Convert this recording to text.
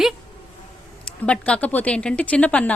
But కాకపోతే ఏంటంటే చిన్న పన్నా.